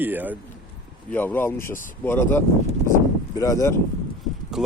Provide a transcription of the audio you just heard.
İyi ya. Yavru almışız. Bu arada bizim birader.